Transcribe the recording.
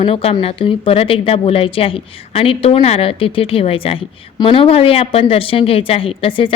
मनोकामना तुम्ही परत एकदा बोलायची आहे आणि तो नारळ तेथे ठेवायचा आहे. मनोभावे आपण दर्शन घ्यायचं आहे. तसेच.